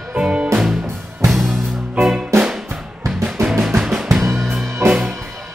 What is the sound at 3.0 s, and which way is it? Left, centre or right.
Music, right.